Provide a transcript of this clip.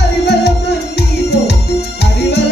Arriba la manito, arriba.